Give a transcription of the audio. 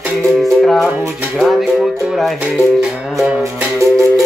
Escravo de grande cultura e religião.